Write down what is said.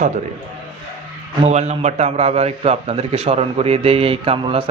সদরে। মোবাইল নাম্বারটা আমরা আবার একটু আপনাদেরকে স্মরণ করিয়ে দেই। এই কামরুল হাসান।